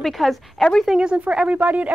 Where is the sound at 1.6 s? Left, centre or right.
Right.